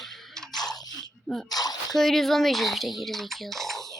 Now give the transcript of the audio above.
Köylü zombi işte, geri zekalı.